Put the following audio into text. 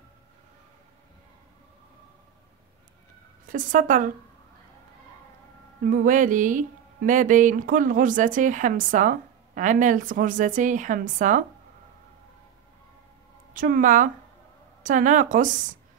في السطر الموالي ما بين كل غرزتي حمصة عملت غرزتي حمصة، ثم تناقص.